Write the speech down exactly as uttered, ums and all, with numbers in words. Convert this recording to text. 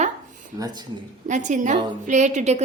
నచ్చింది. నచ్చిందా? ప్లేట్.